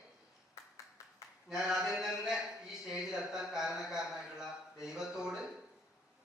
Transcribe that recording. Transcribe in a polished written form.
ഞാൻ ആദ്യം തന്നെ ഈ സ്റ്റേജിലെത്താൻ കാരണക്കാരനായിട്ടുള്ള ദൈവത്തോട്.